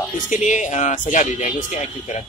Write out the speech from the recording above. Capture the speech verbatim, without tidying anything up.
उसके लिए सजा दी जाएगी उसके एक्ट के तहत।